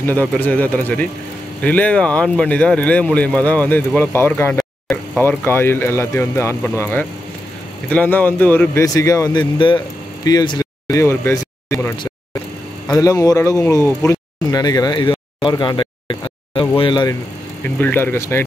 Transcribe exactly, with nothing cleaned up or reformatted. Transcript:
சின்னதாக பெருசாக எதாக இருந்தாலும் சரி, ரிலேவை ஆன் பண்ணி தான், ரிலே மூலியமாக தான் வந்து இது போல் power contact, power coil எல்லாத்தையும் வந்து ஆன் பண்ணுவாங்க. இதெல்லாம் தான் வந்து ஒரு பேசிக்காக வந்து இந்த பிஎல்சியில் ஒரு பேசிக் காம்போனன்ட்ஸு. அது இல்லாமல் ஓரளவுக்கு உங்களுக்கு புரிஞ்சுன்னு நினைக்கிறேன். இது பவர் கான்டாக்ட், ஓஎல்ஆர் இன் இன்பில்ட்டாக இருக்க ஸ்னைட்.